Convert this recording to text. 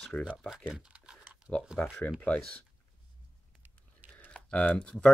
Screw that back in, lock the battery in place. Very